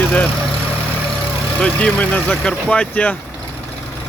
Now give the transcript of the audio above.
Їде до Діми на Закарпаття.